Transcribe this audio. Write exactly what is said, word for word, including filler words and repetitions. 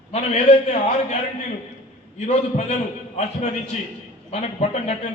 మనం ఏదైతే ఆరు గ్యారంటీలు ఈరోజు ప్రజలు ఆశీర్వదించి మనకు పట్టం కట్టిన.